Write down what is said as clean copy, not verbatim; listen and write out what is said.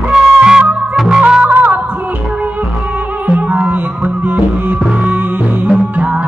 จะมอบชีวิต ให้คนดีพี่จ๋า